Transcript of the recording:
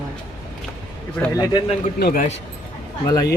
ఇప్పుడు హైలైట్ ఏంది అనుకుంటున్నావు గాయస్? వాళ్ళ అయ్య.